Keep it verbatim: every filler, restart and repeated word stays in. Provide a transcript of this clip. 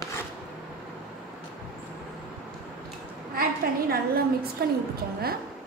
Add பண்ணி நல்லா mix பண்ணி விட்டுக்கோங்க.